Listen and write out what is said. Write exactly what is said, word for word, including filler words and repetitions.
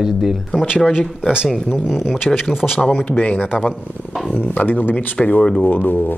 Dele? Uma tireoide, assim, uma tireoide que não funcionava muito bem, né? Tava ali no limite superior do, do,